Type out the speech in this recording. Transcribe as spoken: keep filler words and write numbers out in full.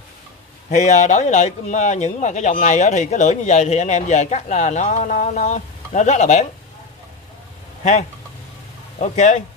Thì đối với lại những mà cái dòng này thì cái lưỡi như vậy thì anh em về cắt là nó nó nó nó rất là bén ha. Ok.